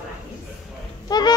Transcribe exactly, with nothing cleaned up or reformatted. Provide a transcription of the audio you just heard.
Bebe.